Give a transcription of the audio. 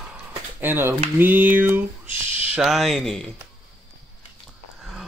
And a Mew shiny.